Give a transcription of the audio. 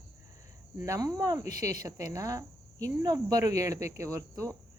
ನಮ್ಮ ವಿಶೇಷತೆನ ಇನ್ನೊಬ್ಬರು ಹೇಳಬೇಕೇ ಹೊರ್ತು.